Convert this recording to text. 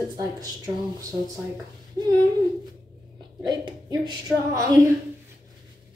It's like strong, so it's like, like you're strong.